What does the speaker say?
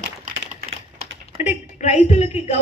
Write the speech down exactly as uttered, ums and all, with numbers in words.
అంటే రైతులకి.